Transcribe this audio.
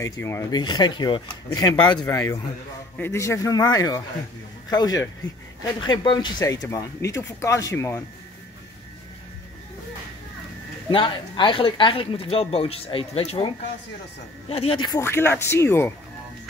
Eten, jongen. Ben je gek, joh. Ik ben geen buitenwijn, joh. Dit is even normaal, joh. Gozer, ga je toch geen boontjes eten, man? Niet op vakantie, man. Nou, eigenlijk moet ik wel boontjes eten, weet je waarom? Ja, die had ik vorige keer laten zien, joh.